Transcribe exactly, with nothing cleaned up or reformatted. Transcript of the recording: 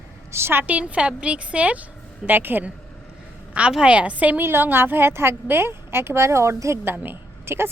Satin ফ্যাব্রিক্সের দেখেন আভায়া, semi long আভায়া থাকবে একেবারে অর্ধেক দামে, ঠিক আছে?